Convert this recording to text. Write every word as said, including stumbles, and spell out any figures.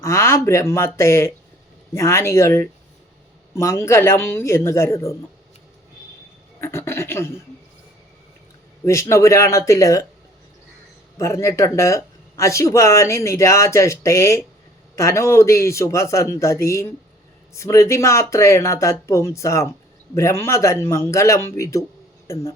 ആ ബ്രഹ്മത്തെ ജ്ഞാനികൾ മംഗലം എന്ന് കരുതുന്നു. വിഷ്ണുപുരാണത്തിൽ പറഞ്ഞിട്ടുണ്ട്, അശുഭാനി നിരാചഷ്ടേ തനോതി ശുഭസന്തതിം സ്മൃതിമാത്രേണ തത്പുംസാം ബ്രഹ്മതൻ മംഗളം വിധു എന്ന്.